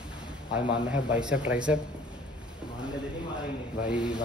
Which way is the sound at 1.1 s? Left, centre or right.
Centre.